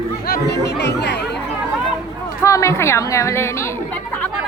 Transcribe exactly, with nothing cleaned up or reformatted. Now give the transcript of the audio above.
รอบนี้มีแบงค์ใหญ่เลย พ่อไม่ขยำไงมาเลยนี่